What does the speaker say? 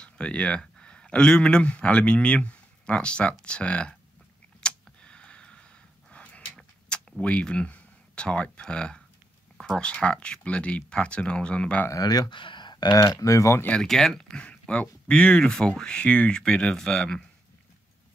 But yeah, aluminium, that's that weaving type cross-hatch bloody pattern I was on about earlier. Move on yet again. Well, beautiful, huge bit of